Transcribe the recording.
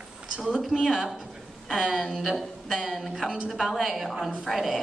To look me up and then come to the ballet on Friday.